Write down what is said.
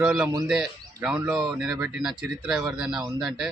రోజుల ముందే గ్రౌండ్లో నిలబెట్టిన చరిత్ర ఎవరిదైనా ఉందంటే.